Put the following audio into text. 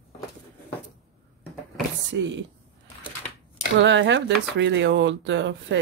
Let's see. Well, I have this really old